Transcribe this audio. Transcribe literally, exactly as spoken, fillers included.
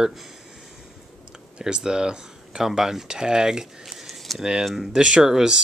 There's the Combine tag. And then this shirt was